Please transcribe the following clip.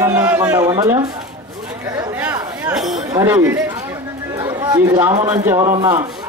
అభినందించకుండా ఉండలేం. మరి ఈ గ్రామం నుంచి ఎవరన్నా